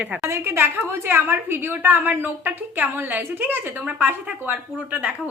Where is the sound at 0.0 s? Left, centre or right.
Centre.